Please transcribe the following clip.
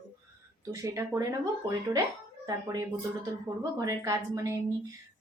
তো সেটা করে নেবো, করে টোরে তারপরে বোতল টোতল ভরবো। ঘরের কাজ মানে এমনি।